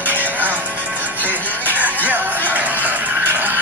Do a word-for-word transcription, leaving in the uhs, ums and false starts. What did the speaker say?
Uh, yeah, yeah.